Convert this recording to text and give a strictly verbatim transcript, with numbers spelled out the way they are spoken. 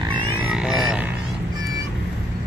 Ah.